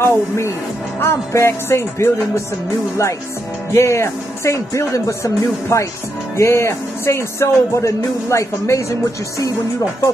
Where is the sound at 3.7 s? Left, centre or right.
Left.